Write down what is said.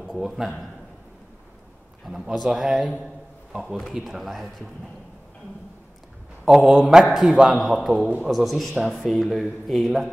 Volt, nem. Hanem az a hely, ahol hitre lehet jutni. Ahol megkívánható az az istenfélő élet.